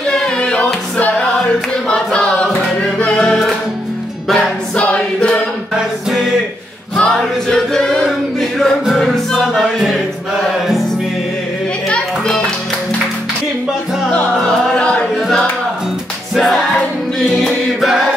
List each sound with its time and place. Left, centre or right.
0.1 s a sound: centre
1.9 s music: centre
3.3 s music: centre
4.7 s choir: left
7.0 s choir: centre
9.6 s music: centre
14.4 s music: centre
17.8 s music: centre